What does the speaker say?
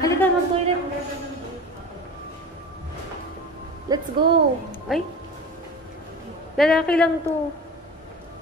Halika, mag-toilet. Let's go. Ay. Lalaki lang to.